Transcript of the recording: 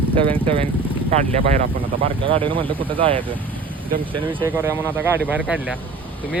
77 काढल्या बाहेर आपण. आता बारक्या गाडीनं म्हणलं कुठं जायचं, जंक्शन विषय करूया म्हणून आता गाडी बाहेर काढल्या तुम्ही.